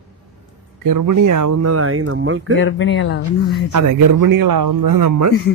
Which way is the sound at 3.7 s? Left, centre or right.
Right.